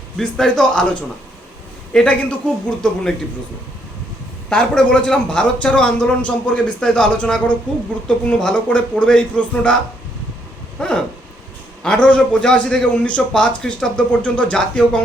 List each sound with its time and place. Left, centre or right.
0.2 s a man's voice: centre
4.4 s a man's voice: centre
10.8 s a sound: centre
11.8 s a man's voice: centre